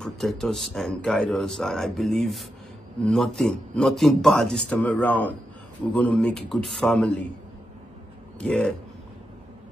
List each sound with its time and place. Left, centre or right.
0.0 s speech: centre
8.4 s speech: centre